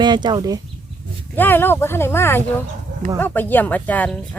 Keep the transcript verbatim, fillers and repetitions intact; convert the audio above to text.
แม่เจ้าเด้ ยายเราบ่ทันได้มาอยู่ บ่ เราไปเยี่ยมอาจารย์